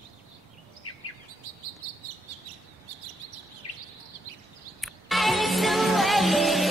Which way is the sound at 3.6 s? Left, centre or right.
Left.